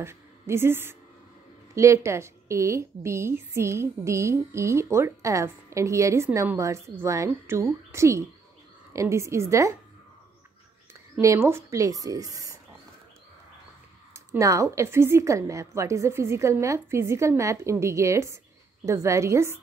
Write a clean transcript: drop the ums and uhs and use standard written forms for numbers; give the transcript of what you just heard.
This is letter A, B, C, D, E or F, and here is numbers 1, 2, 3, and this is the name of places. Now a physical map. What is a physical map? Physical map indicates the various